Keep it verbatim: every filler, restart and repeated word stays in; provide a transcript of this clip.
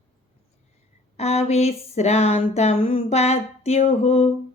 అవిశ్రాంతం పత్యుః.